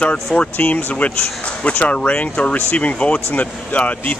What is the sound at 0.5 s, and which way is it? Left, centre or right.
Speech, left.